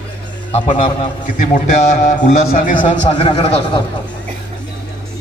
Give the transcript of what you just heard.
आपण किती मोठ्या उल्हासाने सण साजरे करत असतो.